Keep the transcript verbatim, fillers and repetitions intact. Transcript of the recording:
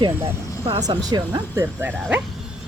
ഉണ്ടായിരുന്നു. അപ്പോൾ ആ സംശയം ഒന്ന് തീർത്തു തരാവേ.